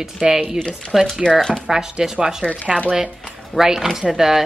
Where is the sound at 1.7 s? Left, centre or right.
Right.